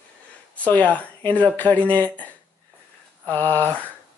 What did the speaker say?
So yeah, ended up cutting it.